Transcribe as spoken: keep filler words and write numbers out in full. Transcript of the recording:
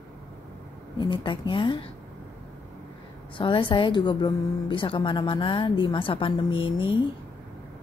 Ini tagnya. Soalnya saya juga belum bisa kemana-mana di masa pandemi ini.